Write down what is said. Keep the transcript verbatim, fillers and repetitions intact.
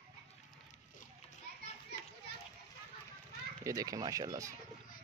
ये देखें माशाल्लाह से।